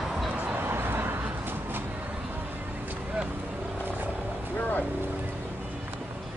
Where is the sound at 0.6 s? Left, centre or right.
Right.